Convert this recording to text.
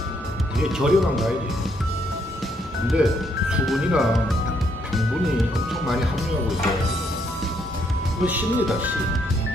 이게 저렴한 과일이에요. 근데 수분이랑 당분이 엄청 많이 함유하고 있어요. 이거 씨입니다, 씨.